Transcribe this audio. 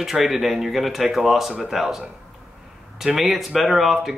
Trade it in, you're going to take a loss of 1,000. To me, it's better off to